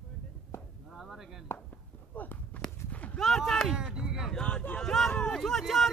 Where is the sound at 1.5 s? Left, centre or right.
Left.